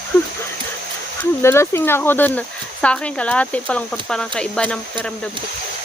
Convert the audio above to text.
Nalasing na ako doon. Sa akin, kalahati pa lang parang kaiba ng pakiramdam ko.